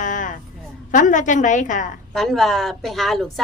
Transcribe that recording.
ฝันว่าจังไดค่ะ ฝันว่าไปหาลูก